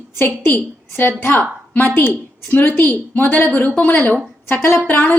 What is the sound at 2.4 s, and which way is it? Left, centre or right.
A woman's voice, left.